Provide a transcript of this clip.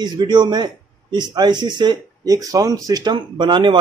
इस वीडियो में इस आईसी से एक साउंड सिस्टम बनाने वाला।